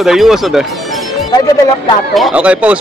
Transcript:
There, you also there. Carga de la plato. Okay, pause.